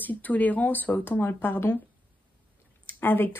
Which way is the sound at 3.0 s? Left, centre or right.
Left.